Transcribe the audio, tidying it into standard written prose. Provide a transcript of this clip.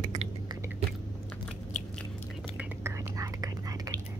Good, good, good, good night, good night, good night.